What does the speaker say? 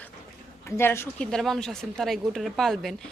যারা শৌখিনদার মানুষ আছেন তারা এই গরুটারে পালবেন।